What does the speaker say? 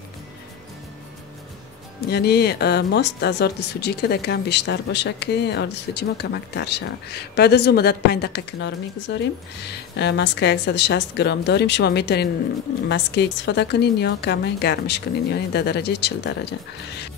یعنی ماست از آرد سوجی که کم بیشتر باشه که آرد سوجی ما کمک تر شه. بعد از اون مدت 5 دقیقه کنار می‌گذاریم. مسکه 160 گرم داریم. شما می‌تونین مسکه استفاده کنین یا کم گرمش کنین، یعنی در درجه 40 درجه.